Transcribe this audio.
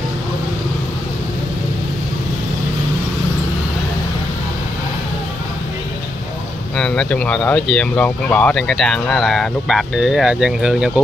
Nói chung hồi đó chị em Loan cũng bỏ trên cái trang đó là nút bạc để dân hương cho.